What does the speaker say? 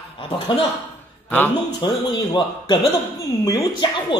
啊，不可能！搁啊？农村，我跟你说，根本都没有假货。